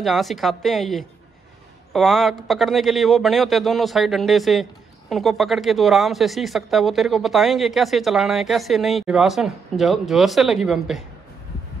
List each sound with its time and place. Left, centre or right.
0.0 s speech: centre